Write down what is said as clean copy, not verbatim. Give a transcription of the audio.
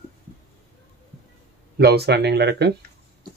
Blouse ரன்னிங்கில் இருக்குது.